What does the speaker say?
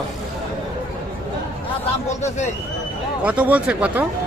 দাম বলতেছে। কত বলছে? কত?